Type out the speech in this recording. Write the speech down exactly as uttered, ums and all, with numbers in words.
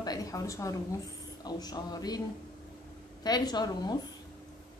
بقالي حوالي شهر ونص أو شهرين، بقالي شهر ونص.